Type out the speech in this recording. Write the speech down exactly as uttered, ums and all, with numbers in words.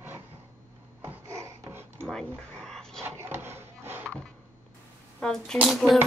Minecraft. Uh, Judy.